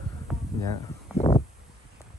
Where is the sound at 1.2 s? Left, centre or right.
Centre.